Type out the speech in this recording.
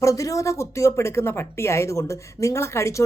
പ്രതിരോധ കുത്തിവയ്പ്പെടുക്കുന്ന പട്ടിയായതുകൊണ്ട് നിങ്ങളെ കടിച്ചോ.